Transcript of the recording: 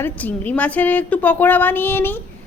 চিংড়ি মাছের একটু পকোড়া বানিয়ে নিই।